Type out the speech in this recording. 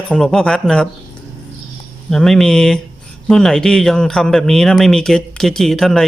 ของหลวงพ่อพัดนะครับ นะไม่มีรุ่นไหนที่ยังทำแบบนี้นะไม่มีเกจิท่านใด